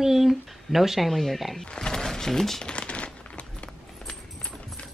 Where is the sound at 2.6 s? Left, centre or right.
Left.